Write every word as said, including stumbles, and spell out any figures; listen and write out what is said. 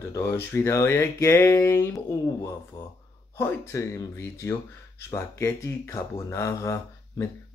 Euch wieder euer Game Over vor. Heute im Video Spaghetti Carbonara mit